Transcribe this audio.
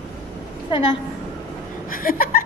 Sana?